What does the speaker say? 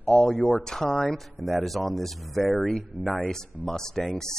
All your time, and that is on this very nice Mustang.